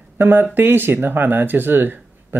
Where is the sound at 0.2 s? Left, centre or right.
Right.